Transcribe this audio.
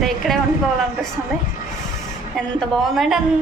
ఇక్కడే ఉండిపోవాలనిపిస్తుంది. ఎంత బాగుందంటే.